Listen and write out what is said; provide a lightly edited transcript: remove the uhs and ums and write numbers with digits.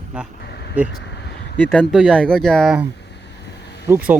นะดิ อีแตนตัวใหญ่ก็จะ รูปทรง